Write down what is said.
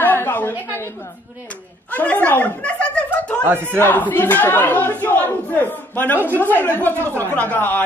Reka nikuzibure we. Ah, sisi ntabwo dukinisha abana. Mana, turakora ngaha.